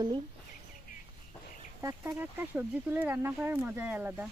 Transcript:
টাটকা টাটকা সবজি তুলে রান্না করার মজাই আলাদা।